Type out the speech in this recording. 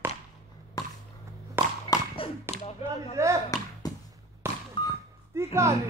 Τι κάνεις ρε; Τι κάνεις;